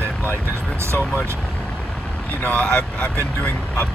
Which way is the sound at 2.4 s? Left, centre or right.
Left.